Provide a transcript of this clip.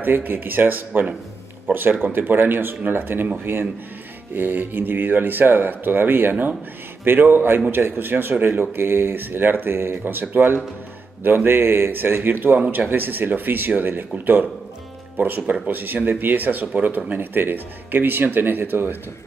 Que quizás, bueno, por ser contemporáneos no las tenemos bien individualizadas todavía, ¿no? Pero hay mucha discusión sobre lo que es el arte conceptual, donde se desvirtúa muchas veces el oficio del escultor por superposición de piezas o por otros menesteres. ¿Qué visión tenés de todo esto?